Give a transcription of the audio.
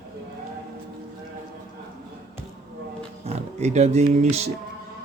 আর এটা যে ইংলিশ।